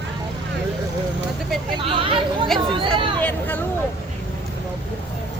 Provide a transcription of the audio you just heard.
มันจะเป็น FC สวีเดนค่ะลูก